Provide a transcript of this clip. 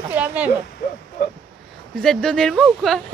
C'est la même. Vous êtes donné le mot ou quoi?